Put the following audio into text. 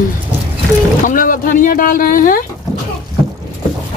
हम लोग अब धनिया डाल रहे हैं।